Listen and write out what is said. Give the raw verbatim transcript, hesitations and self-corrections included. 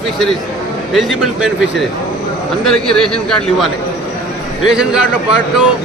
Beneficiaries, eligible beneficiaries అందరికీ ration కార్డులు ఇవ్వాలి. రేషన్ కార్డుల పాటు.